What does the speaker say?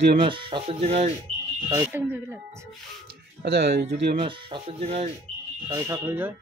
যদি আমার 7-এর জায়গায় সাড়ে, আচ্ছা, এই যদি আমার 7-এর জায়গায় 7.5 হয়ে যায়।